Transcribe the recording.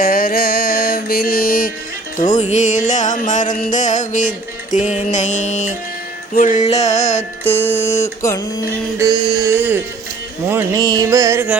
துயிலமர்ந்த வித்தினை உள்ளத்து கொண்டு முனிவர்கள்.